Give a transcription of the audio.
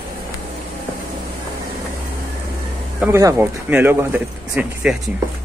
Calma que eu já volto. Melhor guardar assim aqui certinho.